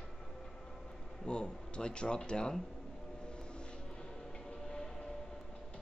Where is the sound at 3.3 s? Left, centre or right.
Left.